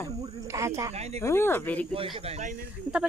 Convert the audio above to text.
Tata. Very good. तपाईँ।